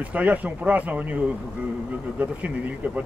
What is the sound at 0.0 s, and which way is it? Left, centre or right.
Speech, right.